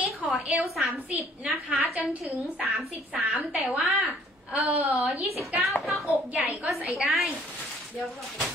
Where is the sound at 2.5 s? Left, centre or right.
Centre.